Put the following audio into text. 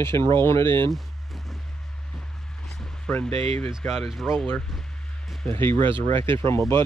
And rolling it in. Friend Dave has got his roller that he resurrected from a buddy.